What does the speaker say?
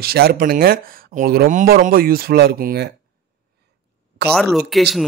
Share பண்ணுங்கள். உங்களுக்கு ரொம்ப ரொம்ப யூஸ்ஃபுல்லாக இருக்குங்க. Car location.